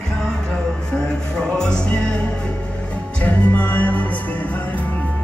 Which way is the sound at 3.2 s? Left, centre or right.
Left.